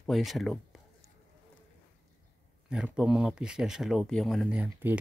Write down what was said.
Po yun sa loob. Meron pong mga fish yan sa loob yung ano na yan,